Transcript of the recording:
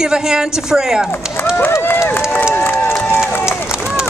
Give a hand to Freya.